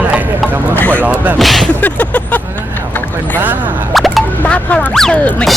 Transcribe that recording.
ไหนเรามาหัวเราะแบบเขาจะหาว่าเป็นบ้า บ้าเพราะรักเธอไหม